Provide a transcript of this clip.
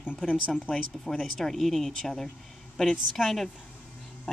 And put them someplace before they start eating each other. But it's kind of